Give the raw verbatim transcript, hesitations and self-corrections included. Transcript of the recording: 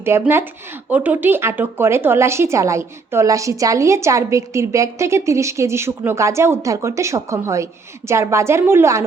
দেবনাথ অটোটি আটক করে তল্লাশি চালায়। তল্লাশি চালিয়ে চার ব্যক্তির ব্যাগ থেকে তিরিশ কেজি শুকনো গাঁজা উদ্ধার করতে সক্ষম হয়, যার বাজার মূল্য।